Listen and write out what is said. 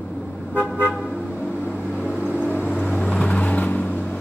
(no speech)